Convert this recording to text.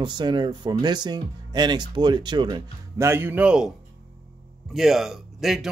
Center for Missing and Exploited Children. Now, you know, yeah, they're